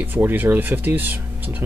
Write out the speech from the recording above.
40s, early 50s, something.